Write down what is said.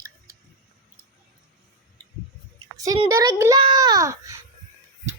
Cinderella!